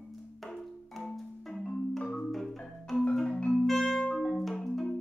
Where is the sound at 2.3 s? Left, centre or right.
Centre.